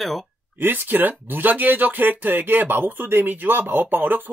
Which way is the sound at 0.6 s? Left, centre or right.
Right.